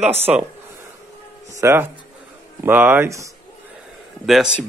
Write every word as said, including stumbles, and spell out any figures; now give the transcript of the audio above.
Vedação, certo? Mas desce.